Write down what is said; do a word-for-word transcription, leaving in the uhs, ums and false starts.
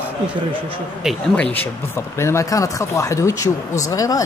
اي مريشه بالضبط، بينما كانت خط واحد وهيك وصغيره.